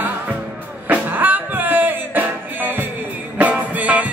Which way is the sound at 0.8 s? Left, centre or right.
Right.